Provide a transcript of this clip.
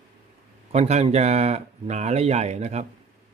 ค่อนข้างจะหนาและใหญ่นะครับ